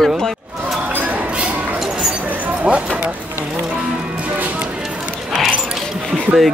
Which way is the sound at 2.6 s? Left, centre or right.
Right.